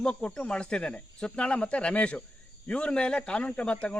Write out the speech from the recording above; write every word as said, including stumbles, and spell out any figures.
ಕೊಟ್ಟು ಮಾಡಿಸ್ತಿದ್ದಾನೆ ಸುತ್ನಾಳ ಮತ್ತು ರಮೇಶು. ಇವ್ರ ಮೇಲೆ ಕಾನೂನು ಕ್ರಮ ತಗೊಂಡು.